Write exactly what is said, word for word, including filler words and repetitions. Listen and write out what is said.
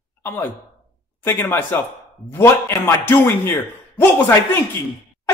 I'm like thinking to myself, what am I doing here? What was I thinking? I